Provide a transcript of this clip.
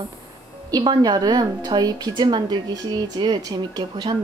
이번 여름 저희 비즈 만들기 시리즈 재밌게 보셨나요?